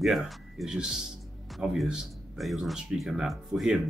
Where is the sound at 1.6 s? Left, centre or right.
Centre.